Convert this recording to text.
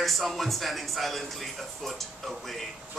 There's someone standing silently a foot away.